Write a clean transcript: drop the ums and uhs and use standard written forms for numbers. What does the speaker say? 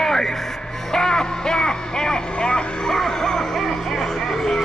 Life!